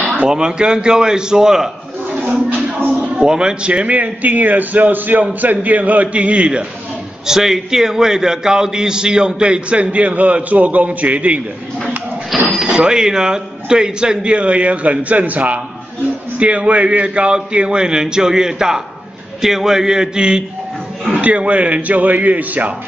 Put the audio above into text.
我们跟各位说了，我们前面定义的时候是用正电荷定义的，所以电位的高低是用对正电荷做功决定的。所以呢，对正电而言很正常，电位越高，电位能就越大；电位越低，电位能就会越小。